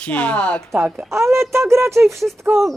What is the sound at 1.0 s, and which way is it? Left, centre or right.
Speech, right.